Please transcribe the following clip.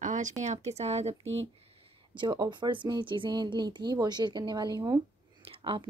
आज मैं आपके साथ अपनी जो ऑफ़र्स में चीज़ें ली थी वो शेयर करने वाली हूँ। आपने।